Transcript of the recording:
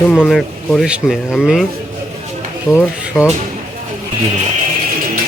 মনে করিস নে, আমি তোর সব দিয়ে দেবো।